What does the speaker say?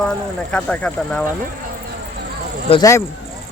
ને ખાતા ખાતા નાવાનું. તો સાહેબ.